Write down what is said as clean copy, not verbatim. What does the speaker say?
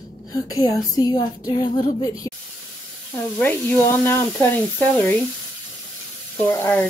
Okay, I'll see you after a little bit here. All right, you all, now I'm cutting celery for our